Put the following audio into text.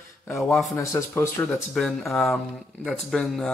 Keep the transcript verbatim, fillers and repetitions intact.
uh, Waffen S S poster that's been um, that's been. Uh,